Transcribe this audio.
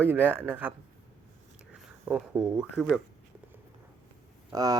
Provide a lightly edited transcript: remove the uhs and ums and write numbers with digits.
อยู่แล้วนะครับ โอ้โห คือแบบ